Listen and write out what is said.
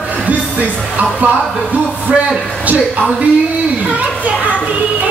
This is Appa, the good friend, Cik Ali. Hi, Cik Ali.